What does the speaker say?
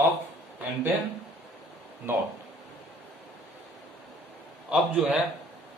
Up and then not. अब जो है।